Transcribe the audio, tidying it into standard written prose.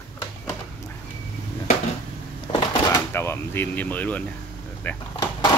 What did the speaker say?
Vàng cào ẩm zin như mới luôn nhé, đẹp.